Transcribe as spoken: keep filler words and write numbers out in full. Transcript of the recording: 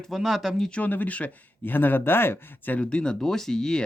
Вона там нічого не вирішує. Я нагадаю, ця людина досі є.